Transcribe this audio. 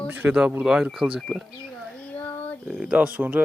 Bir süre daha burada ayrı kalacaklar. Daha sonra.